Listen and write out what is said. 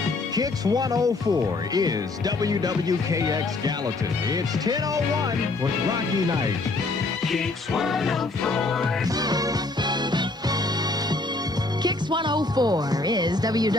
Kix 104 is WWKX Gallatin. It's 10:01 with Rocky Night. Kix 104. Kix 104 is